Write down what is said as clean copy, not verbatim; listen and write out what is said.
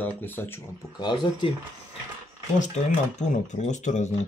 Dakle, sad ću vam pokazati. Pošto imam puno prostora, znači.